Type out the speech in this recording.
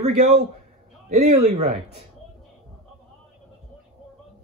Here we go. It nearly wrecked.